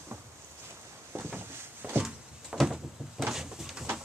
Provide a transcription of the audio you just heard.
(no speech)